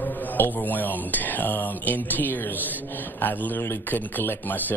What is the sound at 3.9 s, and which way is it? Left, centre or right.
Speech, left.